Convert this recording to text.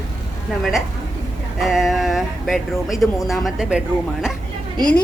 നമ്മുടെ ബെഡ്റൂം. ഇത് മൂന്നാമത്തെ ബെഡ്റൂമാണ്. ഇനി.